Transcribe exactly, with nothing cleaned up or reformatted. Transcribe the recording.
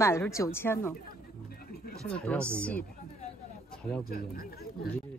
买的时候九千呢，这个多细。材料不一样，你这个。